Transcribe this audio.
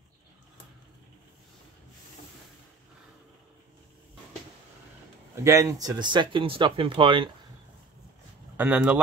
Again to the second stopping point, and then the